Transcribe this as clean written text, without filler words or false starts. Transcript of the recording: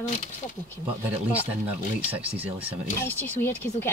Stop looking. But they're at least in their late 60s, early 70s. It's just weird because they'll get.